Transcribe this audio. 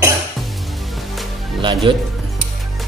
Lanjut.